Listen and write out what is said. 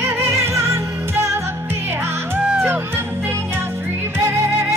Living under the fear till nothing else remains.